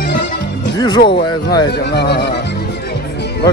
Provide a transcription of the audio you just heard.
Движовая, знаете, во.